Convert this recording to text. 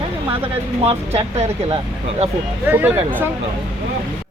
माझा काहीतरी morph chat तयार केला, फोटो काढला.